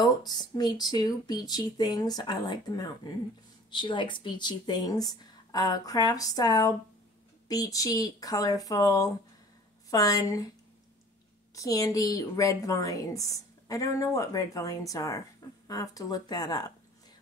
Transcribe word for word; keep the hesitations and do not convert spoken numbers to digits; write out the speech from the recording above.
Boats, me too. Beachy things. I like the mountain. She likes beachy things. Uh, craft style, beachy, colorful, fun, candy, red vines. I don't know what red vines are. I'll have to look that up.